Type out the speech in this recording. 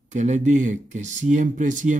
Que les dije que siempre, siempre.